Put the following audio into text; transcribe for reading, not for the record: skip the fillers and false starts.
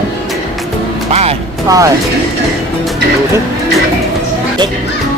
ไป ไป ดูสิ